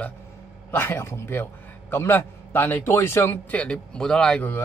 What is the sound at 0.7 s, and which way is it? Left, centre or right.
A man's voice, left.